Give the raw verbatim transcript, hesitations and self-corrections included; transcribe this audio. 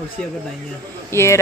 ये।